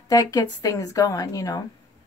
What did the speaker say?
That gets things going, you know.